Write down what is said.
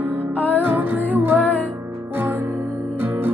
I only went one.